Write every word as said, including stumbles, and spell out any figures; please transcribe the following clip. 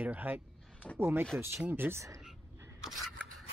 Height. We'll make those changes.